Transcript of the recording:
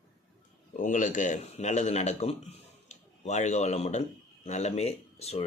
உங்களுக்கு நல்லது நடக்கும். வாழ்க வளமுடன். நலமே சூழ.